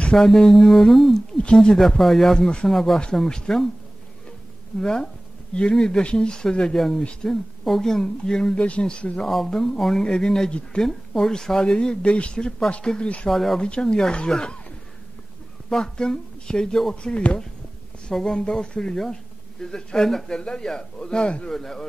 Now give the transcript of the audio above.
Risale-i Nur'un ikinci defa yazmasına başlamıştım ve 25. söze gelmiştim. O gün 25. sözü aldım, onun evine gittim. O Risale'yi değiştirip başka bir Risale alacağım, yazacağım. Baktım şeyde oturuyor, salonda oturuyor. Bizde çardak derler ya, o da Evet. öyle.